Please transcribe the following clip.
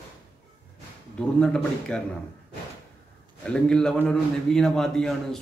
ദുർനടപടിക്കാരനാണ്, അല്ലെങ്കിൽ അവനൊരു നവീനവാദിയാണ്,